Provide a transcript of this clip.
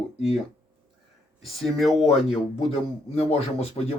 І Сімеонів. Не можемо сподіватися.